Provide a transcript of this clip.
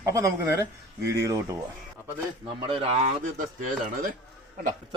അപ്പൊ നമുക്ക് നേരെ വീഡിയോയിലോട്ട് പോവാം. അപ്പൊ നമ്മുടെ ഒരു ആദ്യത്തെ സ്റ്റേജാണ് ഇത് കണ്ടോ.